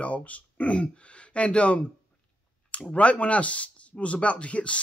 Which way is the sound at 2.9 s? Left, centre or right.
Left.